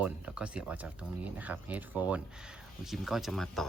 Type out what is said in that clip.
นแล้วก็เสียบออกจากตรงนี้นะครับ headphone คุณคิมก็จะมาต่อ